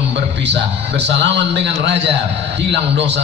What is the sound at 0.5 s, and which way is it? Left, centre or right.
A man's voice, right.